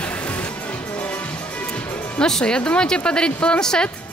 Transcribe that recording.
Ну что, я думаю, тебе подарить планшет.